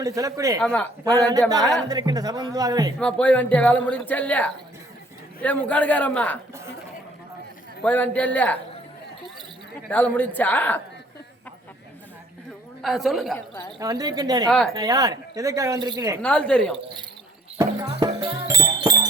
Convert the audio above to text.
சொல்லக்கூடிய ஆமா, போய் வந்துட்டியாம்மா? வந்திருக்கின்ற சபை. அம்மா போய் வந்துட்டியா? வேலை முடிஞ்சா இல்லையா? ஏ முக்காடுக்காரம்மா, போய் வந்துட்டியா இல்லையா? வேலை முடிஞ்சா? ஆ சொல்லுங்க. நான் வந்திருக்கின்றேன். ஆ. நான் யார், எதற்காக வந்திருக்கிறேன்? நாள் தெரியும்.